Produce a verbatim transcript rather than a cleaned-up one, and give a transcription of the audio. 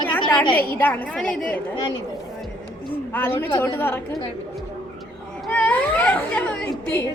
ഞാൻ ദാണ്ടെ ഇതാണ് സെലക്ട് ചെയ്തത്. ഞാനിത്. ആദ്യമേ ചോട്ട് തുറക്ക്. ഇത്തി.